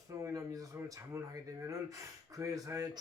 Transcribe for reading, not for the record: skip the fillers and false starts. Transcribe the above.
소송이나 민사소송을 자문하게 되면은 그 회사의